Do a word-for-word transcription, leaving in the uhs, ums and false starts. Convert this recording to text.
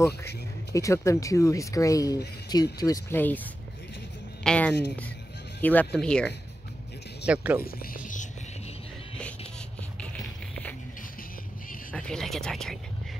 Book. He took them to his grave, to, to his place, and he left them here. They're closed. I feel like it's our turn.